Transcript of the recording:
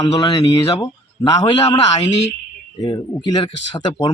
আন্দোলনে নিয়ে যাব, না হইলে আমরা আইনি উকিলের সাথে।